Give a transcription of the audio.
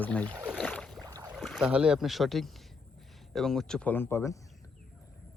নাই, তাহলে আপনি সঠিক এবং উচ্চ ফলন পাবেন।